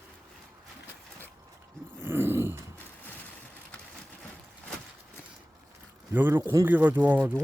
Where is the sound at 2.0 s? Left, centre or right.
Right.